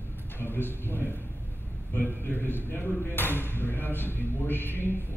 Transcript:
of this plan. But there has never been perhaps a more shameful